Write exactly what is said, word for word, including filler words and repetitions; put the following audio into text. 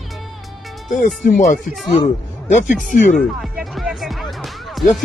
Та я снимаю, фиксирую. Я фиксирую. Я.